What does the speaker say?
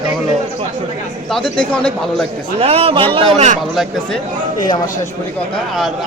হলো তাদের দেখে অনেক ভালো লাগতেছে, মনটা অনেক ভালো লাগতেছে। এই আমার শেষ করি কথা। আর।